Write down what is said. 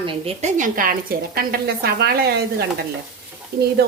വേണ്ടിയിട്ട് ഞാൻ കാണിച്ചു തരാം. കണ്ടല്ലോ, സവാള ആയത് കണ്ടല്ലോ. ഇനി ഇത്.